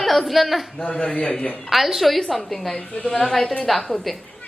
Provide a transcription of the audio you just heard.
ना, उचला ना. धर, धर, ये, ये. I show you something, guys. मी तुम्हाला काहीतरी दाखवते.